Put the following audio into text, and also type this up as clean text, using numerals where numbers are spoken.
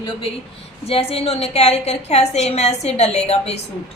लो भाई, जैसे इन्होंने कैरी कर रखा सेम ऐसे डलेगा भाई सूट।